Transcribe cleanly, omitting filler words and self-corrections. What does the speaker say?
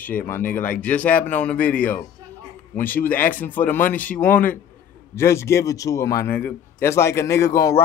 Shit, my nigga. Like, just happened on the video. When she was asking for the money she wanted, just give it to her, my nigga. That's like a nigga gonna rob.